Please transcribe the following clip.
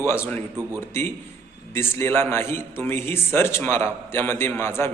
अजून यूट्यूबवरती दिसलेला नाही. तुम्हीही सर्च मारा, त्यामध्ये माझा.